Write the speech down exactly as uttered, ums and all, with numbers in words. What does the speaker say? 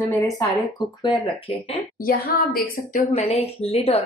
मेरे सारे कुकवेयर रखे हैं। यहाँ आप देख सकते हो मैंने एक लिड।